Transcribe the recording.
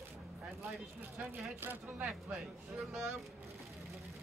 And ladies, just turn your heads round to the left, please. To the left.